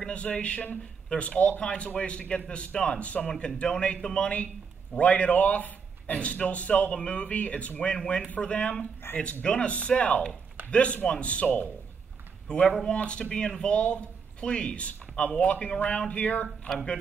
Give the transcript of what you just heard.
Organization. There's all kinds of ways to get this done. Someone can donate the money, write it off, and still sell the movie. It's win-win for them. It's gonna sell. This one's sold. Whoever wants to be involved, please. I'm walking around here. I'm good.